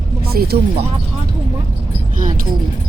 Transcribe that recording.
4 ทุ่มบอก 5 ทุ่มมั้ง 5 ทุ่ม